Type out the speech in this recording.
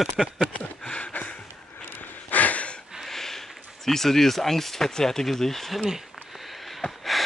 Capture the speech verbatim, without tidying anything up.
Siehst du dieses angstverzerrte Gesicht? Nee.